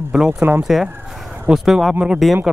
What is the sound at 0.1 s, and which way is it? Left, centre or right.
Speech, centre.